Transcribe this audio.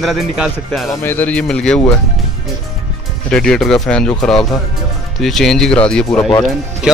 15 दिन निकाल सकते हैं। हमें इधर ये मिल गया हुआ है रेडिएटर का फैन जो ख़राब था, तो ये चेंज ही करा दिया पूरा पार्ट। क्या?